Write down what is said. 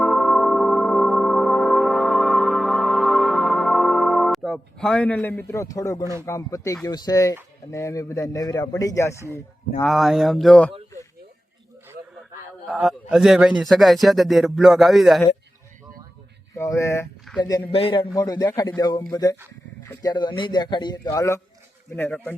તો ફાઇનલી મિત્રો, થોડું ઘણું કામ પતી ગયું છે અને અમે બધા નવરા પડી ગયા છીએ. ને હા, અહીંયા આમ જો અજયભાઈની સગાઈ છે, તો દેર બ્લોગ આવી જાય. તો હવે તે બૈરાનું મોઢું દેખાડી દેવું આમ બધા. અત્યારે તો નહીં દેખાડીએ. તો હાલો બને.